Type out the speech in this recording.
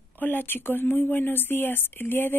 Hola chicos, muy buenos días. El día de